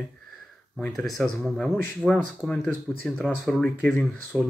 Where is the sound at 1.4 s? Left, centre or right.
Centre.